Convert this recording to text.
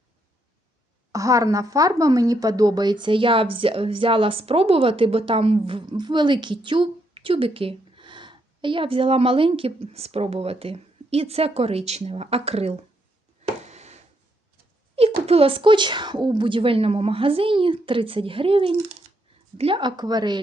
Гарна фарба, мені подобається. Я взяла спробувати, бо там великі тюбики. А я взяла маленькі спробувати. І це коричнева, акрил. І купила скотч у будівельному магазині 30 гривень для акварелі.